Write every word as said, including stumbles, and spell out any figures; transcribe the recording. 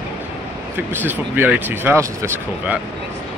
I think this is from the early two thousands, this Corvette.